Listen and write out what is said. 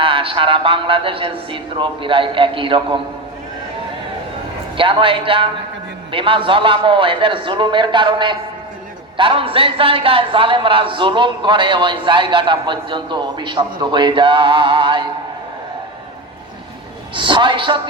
সারা বাংলাদেশের চিত্র প্রায় একই রকম। কেন এটা? বিমা জলামো, এদের জুলুমের কারণে। কারণ যে জায়গায় জালেমরা জুলুম করে ওই জায়গাটা পর্যন্ত অভিশপ্ত হয়ে যায়। 600।